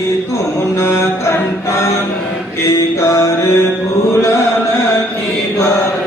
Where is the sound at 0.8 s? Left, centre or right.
Left.